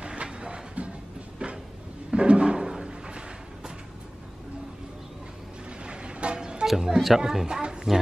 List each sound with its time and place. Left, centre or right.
0.0 s music: right
1.4 s a sound: right
5.7 s vehicle: right
6.8 s music: centre
7.2 s a woman's voice: centre
7.4 s a sound: right